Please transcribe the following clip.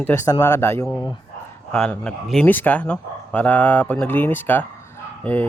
Interestan mga kada, yung naglinis ka, no? Para pag naglinis ka, eh,